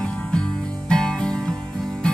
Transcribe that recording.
(no speech)